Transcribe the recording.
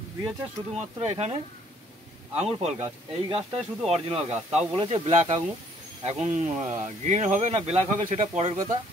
দিয়েছে শুধুমাত্র এখানে আঙুর ফল গাছ, এই গাছটাই শুধু অরিজিনাল গাছ, তাও বলেছে ব্ল্যাক আঙুর। এখন গ্রিন হবে না ব্ল্যাক হবে সেটা পরের কথা।